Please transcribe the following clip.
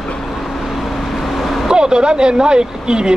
顾著咱沿海渔民。